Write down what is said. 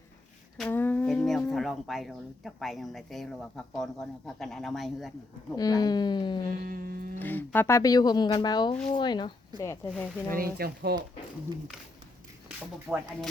เห็นแมวทะลองไปเราจะไปยังไงเต้เราว่าพักผ่อนก่อนพักกันอนามัยเฮือนหกไหล ไปไปอยู่ห่มกันไปโอ้ยเนาะแดดแท้ๆพี่น้อง วันนี้จังโพ ก็บ่ปวดอันนี้